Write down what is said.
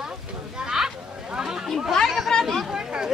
Embarca pra dentro.